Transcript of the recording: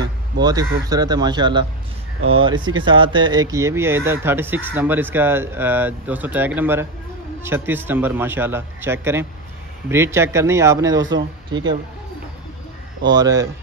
बहुत ही खूबसूरत है माशाल्लाह। और इसी के साथ एक ये भी है इधर 36 नंबर इसका दोस्तों टैग नंबर है, 36 नंबर माशाल्लाह। चेक करें, ब्रीड चेक करनी है आपने दोस्तों, ठीक है। और।